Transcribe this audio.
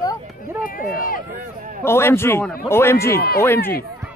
Get up there. OMG. OMG. OMG.